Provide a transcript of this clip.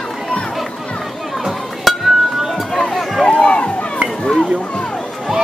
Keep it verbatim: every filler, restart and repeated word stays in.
William.